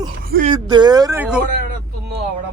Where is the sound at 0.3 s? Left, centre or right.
Right.